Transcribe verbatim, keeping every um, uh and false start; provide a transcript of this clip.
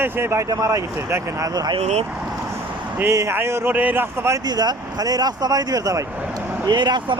সেই ভাইটা মারা গেছে। দেখেন আমাদের হাইওয়ে রোড, এই হাইওয়ে রোডে এই রাস্তা বাড়ি দিয়ে যা, খালি এই রাস্তা বাড়ি দিয়ে যা ভাই, এই রাস্তা।